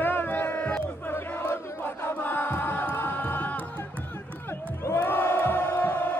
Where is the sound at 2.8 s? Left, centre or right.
Left.